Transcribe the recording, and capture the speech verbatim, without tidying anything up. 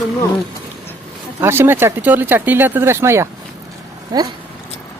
ആഷിമ, ചട്ടിച്ചോറിൽ ചട്ടിയില്ലാത്തത് വിഷമയ്യാ. ഏ?